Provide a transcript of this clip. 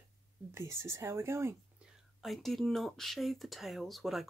This is how we're going. I did not shave the tails. What I